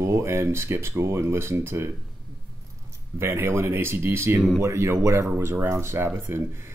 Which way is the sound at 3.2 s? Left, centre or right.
Right.